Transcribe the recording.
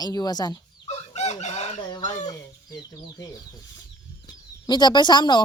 อยู่ว่าซั่น โอ้ย หาได้ไวแน่ เฮ็ดอยู่กรุงเทพฯ มีแต่ไปซ้ำดอก